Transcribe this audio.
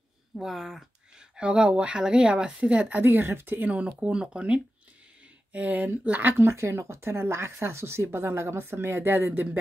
Waa xoogaa waxaa laga yaabaa sidaad adiga rabtay inuuna kuu noqonin. Lacag markay noqotona, lacag saas usii badan lagama sameeyo haddaadan.